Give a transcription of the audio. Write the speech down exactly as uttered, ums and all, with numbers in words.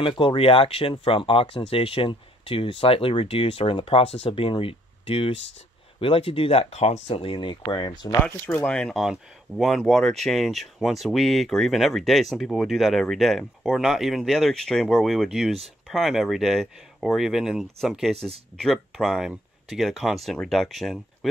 Chemical reaction from oxidization to slightly reduced or in the process of being reduced. We like to do that constantly in the aquarium. So not just relying on one water change once a week or even every day. Some people would do that every day. Or not even the other extreme where we would use prime every day, or even in some cases drip prime to get a constant reduction. We